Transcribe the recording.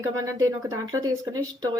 ఇంకా మనం దీన్ని ఒక దాంట్లో తీసుకుని స్టోర్.